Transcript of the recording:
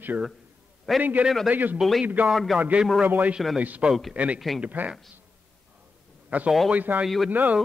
They didn't get in it. They just believed God. God gave them a revelation, and they spoke it, and it came to pass. That's always how you would know.